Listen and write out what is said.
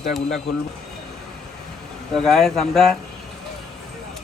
গুলা খুলব। তো গাইস, আমরা।